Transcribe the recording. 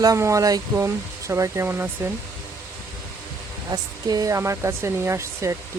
আসসালামু আলাইকুম, সবাই কেমন আছেন? আজকে আমার কাছে নিয়ে আসছে একটি।